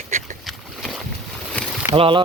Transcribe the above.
હાલો હાલો.